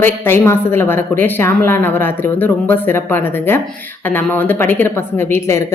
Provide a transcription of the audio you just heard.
தை மாதத்தில் வரக்கூடிய ஷியாமலா நவராத்திரி வந்து ரொம்ப சிறப்பானதுங்க. அது நம்ம வந்து படிக்கிற பசங்க வீட்டில் இருக்க.